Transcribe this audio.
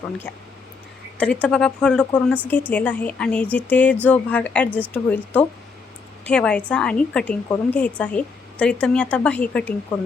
करून घ्या. तर इथं बघा, फोल्ड करूनच घेतलेला आहे आणि जिथे जो भाग ॲडजस्ट होईल तो ठेवायचा आणि कटिंग करून घ्यायचा आहे. तर इथं मी आता बाही कटिंग करून.